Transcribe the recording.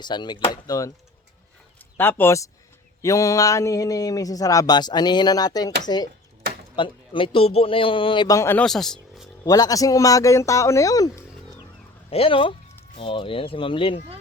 San Mig Light doon. Tapos, yung aanihin ni Mrs. Harabas, anihin na natin kasi may tubo na yung ibang ano, wala kasing umaga yung tao na yun. Ayan oh. Oh, yan si Ma'am Lynn.